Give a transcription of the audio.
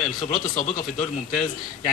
الخبرات السابقة في الدوري الممتاز. يعني.